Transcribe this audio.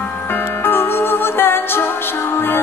孤单就像。